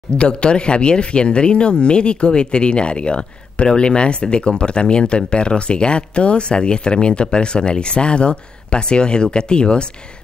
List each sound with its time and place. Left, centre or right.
0.2 s speech: left